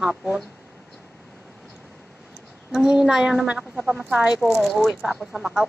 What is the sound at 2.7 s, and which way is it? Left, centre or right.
A child's voice, centre.